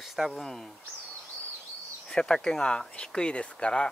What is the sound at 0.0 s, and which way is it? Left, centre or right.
Speech, centre.